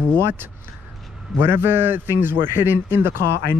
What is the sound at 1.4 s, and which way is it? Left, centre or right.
A man's voice, right.